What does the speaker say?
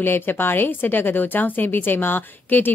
လည်းဖြစ်ပါတယ်။ စစ်တက္ကသိုလ်ကျောင်းဆင်းပြီးချိန်မှာ KTV